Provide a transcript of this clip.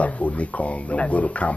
At Onikan, then we'll go to Camp.